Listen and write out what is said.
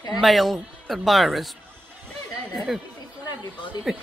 Male admirers. No, no, no. It's for everybody.